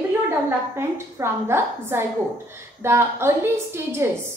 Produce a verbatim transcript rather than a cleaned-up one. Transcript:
Embryo development from the zygote. The early stages.